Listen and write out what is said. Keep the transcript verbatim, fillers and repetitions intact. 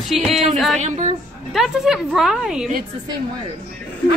She is, is uh, Amber. That doesn't rhyme. It's the same word.